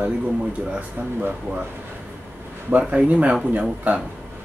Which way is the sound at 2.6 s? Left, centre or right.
Right.